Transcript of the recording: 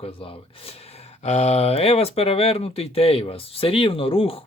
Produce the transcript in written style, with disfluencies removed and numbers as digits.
казали. Евас перевернутий, Тейвас. Все рівно рух.